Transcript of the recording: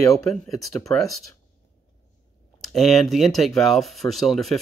Open, it's depressed. And the intake valve for cylinder